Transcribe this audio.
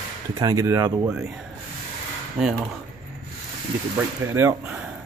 to kind of get it out of the way. Now, get the brake pad out.